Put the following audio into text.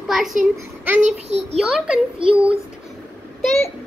Person, and if you're confused, tell.